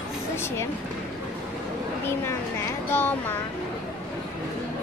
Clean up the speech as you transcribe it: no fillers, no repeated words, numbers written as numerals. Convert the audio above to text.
Sushi, bilmem ne, dolma.